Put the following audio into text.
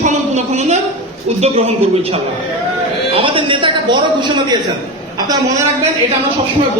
খনন পুনঃখননের উদ্যোগ গ্রহণ করবো ইনশাআল্লাহ। আমাদের নেতা একটা বড় ঘোষণা দিয়েছেন, আপনারা মনে রাখবেন, এটা আমরা সবসময়।